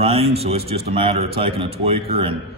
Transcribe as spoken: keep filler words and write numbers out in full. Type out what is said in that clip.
Range, so it's just a matter of taking a tweaker and